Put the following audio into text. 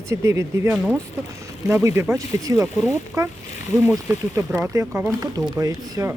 39,90. На вибір, бачите, ціла коробка. Ви можете тут обрати, яка вам подобається.